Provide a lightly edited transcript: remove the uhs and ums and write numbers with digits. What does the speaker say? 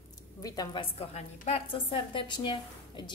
Witam Was, kochani, bardzo serdecznie.